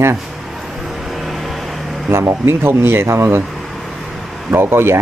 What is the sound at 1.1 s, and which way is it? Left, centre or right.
Vehicle, centre.